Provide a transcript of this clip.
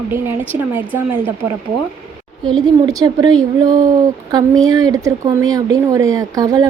அப்படின்னு நினச்சி நம்ம எக்ஸாம் எழுத போகிறப்போ, எழுதி முடித்த அப்புறம் இவ்வளோ கம்மியாக எடுத்திருக்கோமே அப்படின்னு ஒரு கவலை.